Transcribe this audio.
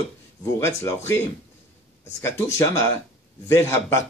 והוא רץ לאורחים. אז כתוב שמה, ואל.